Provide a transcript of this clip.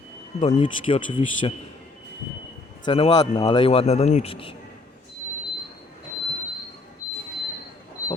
Doniczki oczywiście. Ceny ładne, ale i ładne doniczki. Po